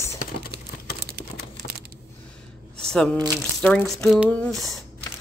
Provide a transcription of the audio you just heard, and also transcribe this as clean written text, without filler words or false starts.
Some stirring spoons.